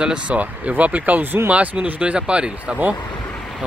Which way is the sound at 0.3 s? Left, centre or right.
Right.